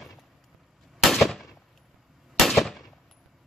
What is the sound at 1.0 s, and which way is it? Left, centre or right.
Firecracker, centre.